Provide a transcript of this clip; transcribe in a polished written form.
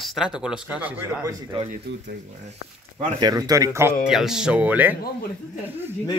Strato con lo scotch Sì, ma quello poi si toglie tutto. Guarda, interruttori cotti al sole. Le bombole tutte arrugginite.